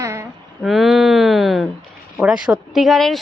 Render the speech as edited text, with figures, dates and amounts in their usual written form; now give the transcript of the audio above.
ওরা সত্যিকারের।